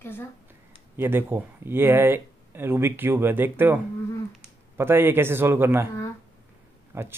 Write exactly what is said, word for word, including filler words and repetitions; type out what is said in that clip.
कैसा? ये देखो, ये है रूबिक क्यूब है, देखते हो? पता है ये कैसे सॉल्व करना है? हाँ। अच्छा।